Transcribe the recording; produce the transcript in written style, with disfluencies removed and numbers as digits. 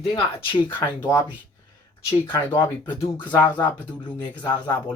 အသင်းကအခြေခိုင်သွားပြီ။အခြေခိုင်သွားပြီ။ဘသူကစားကစားဘသူလူငယ်ကစားကစားပေါ့။